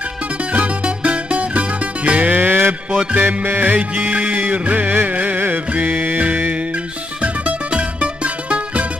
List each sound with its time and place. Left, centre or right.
0.4 s music: right
2.3 s mantra: right
2.9 s music: right
3.4 s music: right
6.5 s music: right